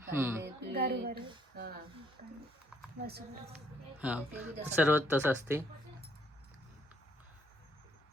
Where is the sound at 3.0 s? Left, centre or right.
Right.